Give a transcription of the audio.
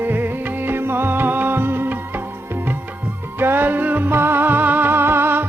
মন কলমা।